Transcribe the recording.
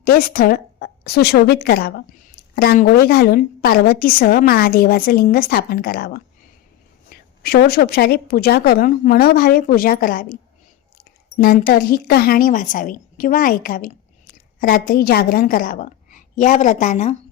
ते स्थळ सुशोभित करावं. रांगोळी घालून पार्वतीसह महादेवाचं लिंग स्थापन करावं. षोडशोपचारे पूजा करून मनोभावे पूजा करावी. नंतर ही कहाणी वाचावी किंवा ऐकावी. रात्री जागरण करावं. या व्रतानं.